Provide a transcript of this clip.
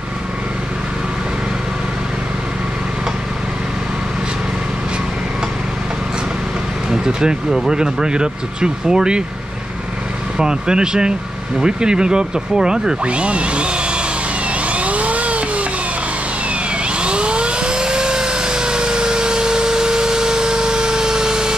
And to think we're gonna bring it up to 240 upon finishing. And we could even go up to 400 if we wanted to.